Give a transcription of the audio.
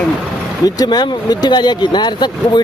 വിറ്റ് മേം വിറ്റ് കാലിയാക്കി നേരത്തെ.